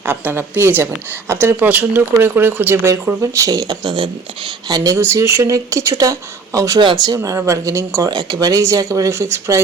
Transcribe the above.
আপনারা পেয়ে যাবেন। আপনারা পছন্দ করে করে খুঁজে বের করবেন, সেই আপনাদের হ্যাঁ নেগোসিয়েশনের কিছুটা অংশ আছে, ওনারা বার্গেনিং একেবারেই যে একেবারে ফিক্সড প্রাইস।